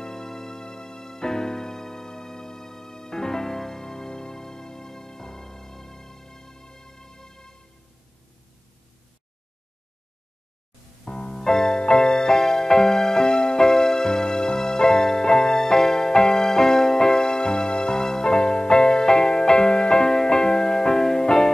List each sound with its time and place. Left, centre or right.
0.0 s music: centre
11.1 s music: left
13.6 s music: centre